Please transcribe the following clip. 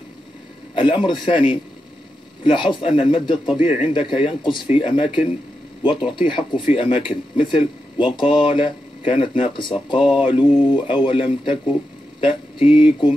الأمر الثاني، لاحظت أن المد الطبيعي عندك ينقص في أماكن وتعطيه حقه في أماكن، مثل وقال كانت ناقصة، قالوا أولم تك تأتيكم.